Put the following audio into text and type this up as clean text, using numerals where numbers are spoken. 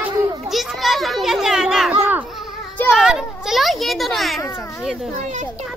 जिसका संख्या ज्यादा। चलो ये दोनों आए हैं सब, ये दोनों।